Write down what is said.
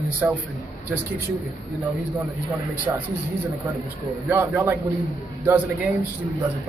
Himself and just keep shooting. You know, he's gonna make shots. He's an incredible scorer. If y'all like what he does in the game, see what he does in